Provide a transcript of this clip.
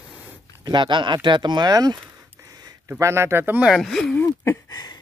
Belakang ada teman, depan ada teman.